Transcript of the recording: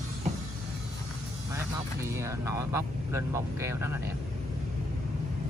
Máy móc thì nổi bóc lên bông keo rất là đẹp.